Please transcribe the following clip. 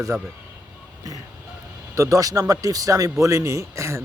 যাবে। তো 10 নম্বর টিপসটা আমি বলিনি।